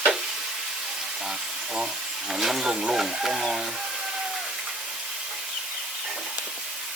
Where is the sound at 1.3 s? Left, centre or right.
Centre.